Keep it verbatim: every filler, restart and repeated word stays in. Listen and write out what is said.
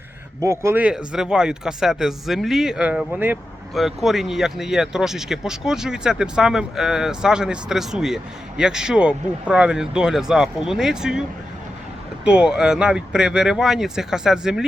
Бо коли зривають касети з землі, е, вони е, корені, як не є, трошечки пошкоджуються, тим самим е, саджанець стресує. Якщо був правильний догляд за полуницею, то е, навіть при вириванні цих касет землі.